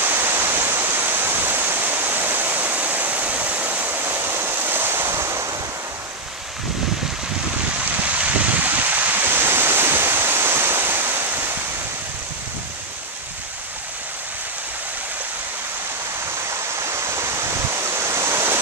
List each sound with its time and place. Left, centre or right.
0.0 s waterfall: right
8.2 s waves: right
16.8 s waves: right